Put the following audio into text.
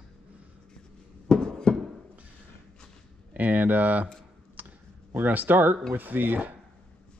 And we're going to start with the